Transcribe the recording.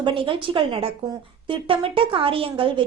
நிகழ்ச்சிகள் நடக்கும். திட்டமிட்ட காரியங்கள்.